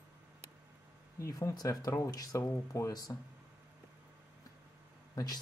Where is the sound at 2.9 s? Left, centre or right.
Left.